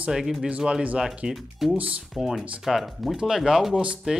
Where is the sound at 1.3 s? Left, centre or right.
Centre.